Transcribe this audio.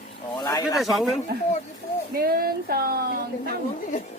อ๋อไล ขึ้นได้สองหนึ่ง หนึ่งสองสาม